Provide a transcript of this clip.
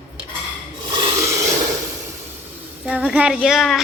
તો વઘાર જો.